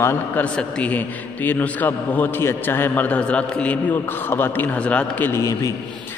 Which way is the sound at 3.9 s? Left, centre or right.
Left.